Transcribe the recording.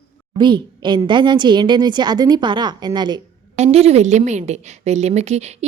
അബി, എന്താ ഞാൻ ചെയ്യേണ്ടതെന്ന് വെച്ചാൽ അത് നീ പറ. എന്നാൽ എന്റെ ഒരു വല്യമ്മയുണ്ട്. വല്യമ്മയ്ക്ക്.